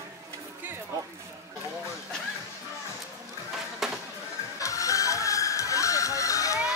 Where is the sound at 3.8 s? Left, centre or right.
Centre.